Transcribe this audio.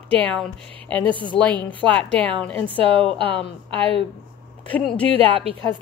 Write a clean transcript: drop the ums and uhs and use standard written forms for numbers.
down, and this is laying flat down. And so I couldn't do that because